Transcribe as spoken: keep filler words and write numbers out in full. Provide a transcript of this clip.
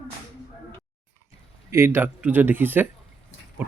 এই দাগটো যে দেখিছে।